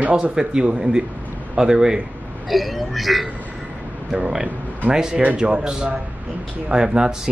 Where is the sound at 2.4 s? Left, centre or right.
Centre.